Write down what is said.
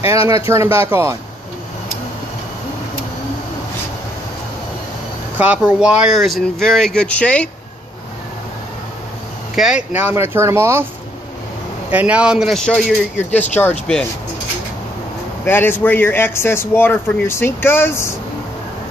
And I'm going to turn them back on. Copper wire is in very good shape. Okay, now I'm going to turn them off. And now I'm going to show you your discharge bin. That is where your excess water from your sink goes.